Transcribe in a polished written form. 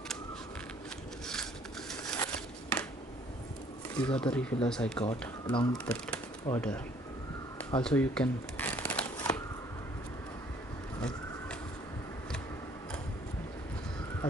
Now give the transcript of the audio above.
These are the refillers I got along with that order. Also, you can.